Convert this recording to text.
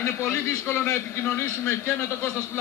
Είναι πολύ δύσκολο να επικοινωνήσουμε και με τον Κώστα.